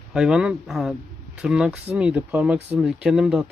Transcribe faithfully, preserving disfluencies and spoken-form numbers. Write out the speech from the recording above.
Hayvanın ha, tırnaksız mıydı, parmaksız mıydı? Kendim de